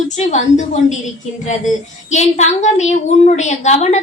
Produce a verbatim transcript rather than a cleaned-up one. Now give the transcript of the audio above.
சுற்றி வந்து கொண்டிருக்கின்றது. என் தங்கமே, உன்னுடைய கவன.